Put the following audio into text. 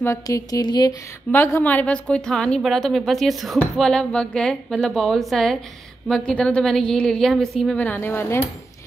मग cake के लिए। मग हमारे पास कोई था नहीं बड़ा, तो मेरे पास ये सूप वाला मग है, मतलब बाउल सा है मग की तरह, तो मैंने ये ले लिया, हम इसी में बनाने वाले हैं।